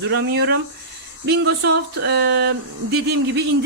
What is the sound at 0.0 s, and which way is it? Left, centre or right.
Speech, right.